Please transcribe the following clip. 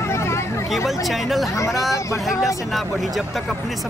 केवल चैनल हमारा बढ़ैला से ना बढ़ी, जब तक अपने सब।